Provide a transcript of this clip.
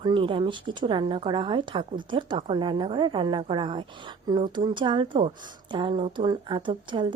নিরামিষ কিছু রান্না করা হয় ঠাকুরদের, তখন রান্না করা হয়। নতুন চাল তো, তা নতুন আতপ চাল।